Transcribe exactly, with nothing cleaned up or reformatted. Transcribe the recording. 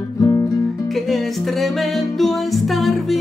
Que es tremendo estar.